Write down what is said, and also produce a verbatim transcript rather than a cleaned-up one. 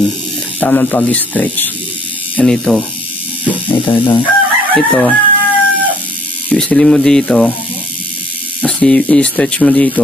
Tamang pag-stretch. Ganito. Ito, ito. Ito. Ipisilin mo dito. Tapos i-stretch mo dito.